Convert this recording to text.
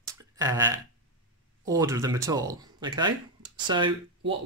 order of them at all. Okay, so what